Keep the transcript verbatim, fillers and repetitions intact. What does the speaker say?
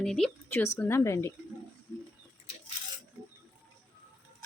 అనేది చూసుకుందాం రండి.